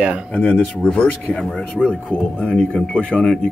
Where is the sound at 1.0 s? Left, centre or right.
Left.